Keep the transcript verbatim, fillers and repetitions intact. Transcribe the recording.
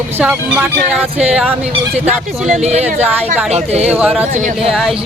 সব মাঠে আছে। আমি বলছি তাৎক্ষণ নিয়ে যাই গাড়িতে, ওরা চলে আসবে।